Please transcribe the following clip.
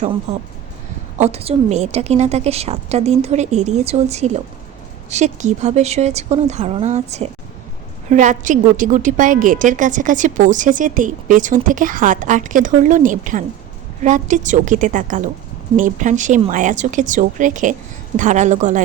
সম্ভব। অথচ মেয়েটা কিনা তাকে 7টা দিন ধরে এড়িয়ে চলছিল। সে কিভাবে সয়েছে কোনো ধারণা আছে? রাত্রি গুটি গুটি পায়ে গেটের কাছাকাছি পৌঁছে যেতেই পেছন থেকে হাত আটকে ধরল নিভ্রান। রাত্রি চকিতে তাকালো। নিভ্রান সেই মায়া চোখে চোখ রেখে ধারালো গলায়।